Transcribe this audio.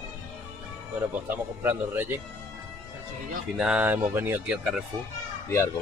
Bueno, pues estamos comprando Reyes. Al final hemos venido aquí al Carrefour. Di algo.